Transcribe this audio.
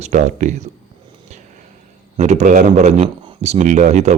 Start ചെയ്തു. എന്നിട്ട് പ്രകാരം പറഞ്ഞു, ബിസ്മില്ലാഹി.